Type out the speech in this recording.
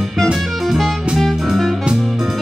(no speech)